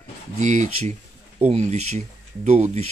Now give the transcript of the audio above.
10, 11, 12.